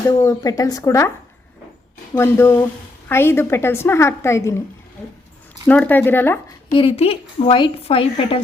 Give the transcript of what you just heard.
ಅದು ಪೆಟಲ್ಸ್ ಕೂಡ ಒಂದು 5 ಪೆಟಲ್ಸ್ನ ಹಾಕ್ತಾ ಇದ್ದೀನಿ. ನೋಡ್ತಾ ಇದ್ದೀರಲ್ಲ, ಈ ರೀತಿ ವೈಟ್ 5 ಪೆಟಲ್ಸ್.